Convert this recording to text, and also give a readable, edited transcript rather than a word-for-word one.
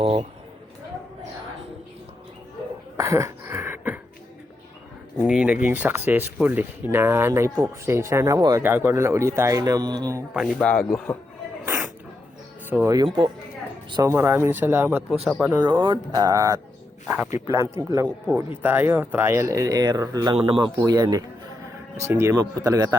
Hindi naging successful eh. Hinanay po. Pasensya na po. Gagawa na lang ulit tayo ng panibago. So, yun po. So, maraming salamat po sa panonood at happy planting lang po ulit tayo. Trial and error lang naman po yan eh. Kasi hindi naman po talaga tayo.